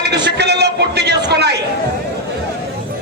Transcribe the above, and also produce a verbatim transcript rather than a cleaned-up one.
నాలుగు సెకండ్లలో పూర్తి చేసుకున్నాయి.